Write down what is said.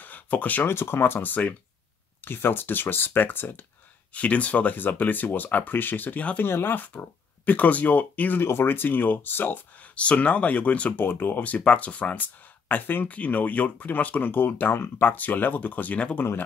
For Koscielny to come out and say he felt disrespected, he didn't feel that his ability was appreciated, you're having a laugh, bro, because you're easily overrating yourself. So now that you're going to Bordeaux, obviously back to France, I think, you know, you're pretty much going to go down back to your level because you're never going to win.